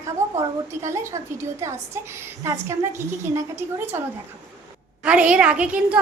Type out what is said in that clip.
দেখাবো পরবর্তীকালে, সব ভিডিওতে আসছে। তা আজকে আমরা কী কী কেনাকাটি করি চলো দেখাবো। আর এর আগে কিন্তু।